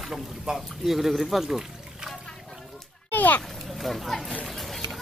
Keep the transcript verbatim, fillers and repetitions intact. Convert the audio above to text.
Iya, gede-gede banget gua. Iya. Bentar, bentar.